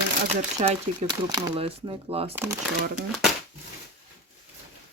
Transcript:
Азерчай тільки крупнолисний, класний, чорний.